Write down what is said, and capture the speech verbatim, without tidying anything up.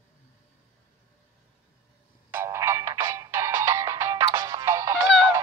(no speech)